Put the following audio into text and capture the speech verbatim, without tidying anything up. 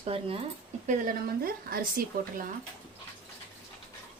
பாருங்கள், இப்போ இதில் நம்ம வந்து அரிசி போட்டுடலாம்.